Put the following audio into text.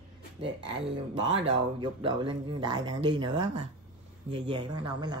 Để, bỏ đồ, dục đồ lên đại đang đi nữa mà. Về về bắt đầu mới là.